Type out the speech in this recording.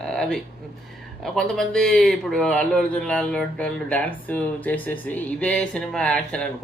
అది కొంతమంది ఇప్పుడు అల్లు అర్జున్ లాంటి వాళ్ళు డ్యాన్స్ చేసేసి ఇదే సినిమా యాక్షన్.